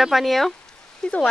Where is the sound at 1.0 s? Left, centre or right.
Left.